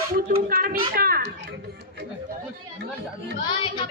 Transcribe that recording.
Putu Karmika.